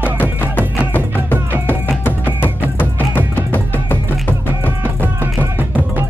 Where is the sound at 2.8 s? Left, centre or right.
Left.